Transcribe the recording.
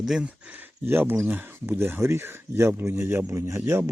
Один, яблуня буде горіх, яблуня, яблуня, яблуня.